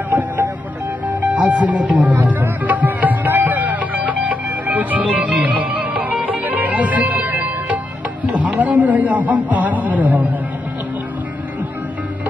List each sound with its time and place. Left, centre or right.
1.0 s music: right
8.3 s a man's voice: right